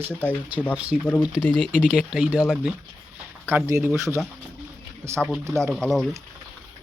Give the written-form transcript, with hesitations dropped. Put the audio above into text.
তাই হচ্ছে ভাবছি পরবর্তীতে যে এদিকে একটা ই দেওয়া লাগবে, কাঠ দিয়ে দিব সোজা, সাপোর্ট দিলে আরও ভালো হবে।